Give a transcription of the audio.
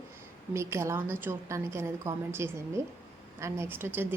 మీకు ఎలా ఉందో చూడటానికి అనేది కామెంట్ చేసేయండి. అండ్ నెక్స్ట్ వచ్చేది.